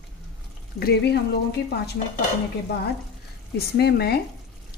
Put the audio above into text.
gravy हम लोगों की 5 मिनट पकने के बाद इसमें मैं